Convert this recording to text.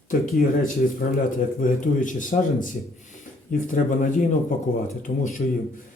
Такі речі відправляти, як вегетуючі саджанці, їх треба надійно упакувати, тому що їм